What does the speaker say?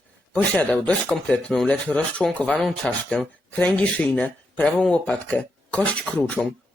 Posiadał dość kompletną, lecz rozczłonkowaną czaszkę, kręgi szyjne, prawą łopatkę, kość kruczą.